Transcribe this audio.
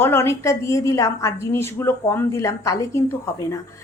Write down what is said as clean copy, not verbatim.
অনেকটা দিয়ে দিলাম আর জিনিসগুলো কম দিলাম তাহলে কিন্তু হবে না।